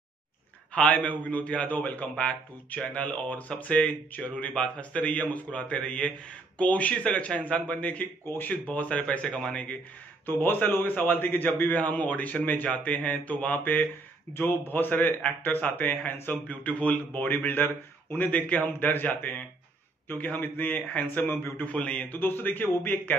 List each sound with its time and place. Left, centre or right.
0.7 s a man's voice: centre
10.2 s a man's voice: left
21.7 s a man's voice: centre